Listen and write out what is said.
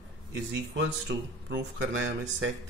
Is equals to, proof करना है हमें sec।